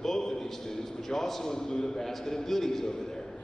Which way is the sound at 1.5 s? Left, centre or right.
Centre.